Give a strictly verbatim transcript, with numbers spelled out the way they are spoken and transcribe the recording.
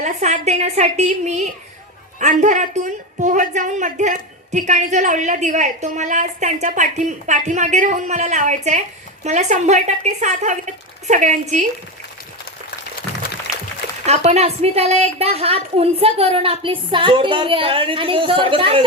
मला साथ देण्यासाठी मी अंधारातून पोहत जाऊन मध्य ठिकाणी जो लावलेला दिवा आहे तो मला आज त्यांच्या पाठी पाठीमागे राहून मला लावायचा आहे. मला शंभर टक्के साथ हवी आहे सगळ्यांची. आपण अस्मिताला एकदा हात उंच करून आपली साथ देऊया जोरदार टाळ्यांनी आणि तिचं स्वागत जोरदार. करायचं.